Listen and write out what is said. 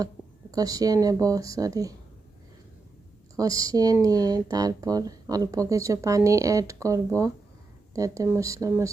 কষিয়ে নেব, সরি, কষিয়ে নিয়ে তারপর অল্প কিছু পানি অ্যাড করব, যাতে মশলা।